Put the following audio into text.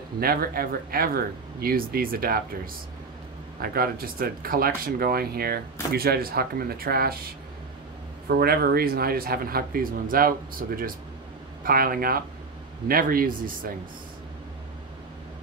Never, ever, ever use these adapters. I got just a collection going here. Usually I just huck them in the trash. For whatever reason, I just haven't hucked these ones out, so they're just piling up. Never use these things.